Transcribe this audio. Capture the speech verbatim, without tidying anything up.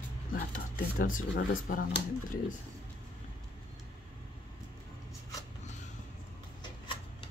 Ah, tá. Tentando se livrar das paranoias, beleza.